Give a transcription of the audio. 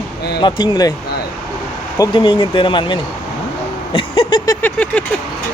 เออ น็อตทิ้งไปเลย ใช่ ผมจะมีเงินเติมน้ำมันไหมนี่